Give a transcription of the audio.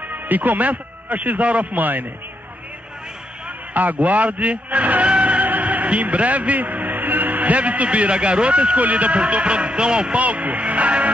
E começa a She's Out of Mine. Aguarde que em breve deve subir a garota escolhida por sua produção ao palco.